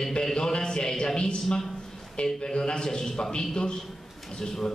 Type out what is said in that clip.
El perdón hacia ella misma, el perdón hacia sus papitos, hacia sus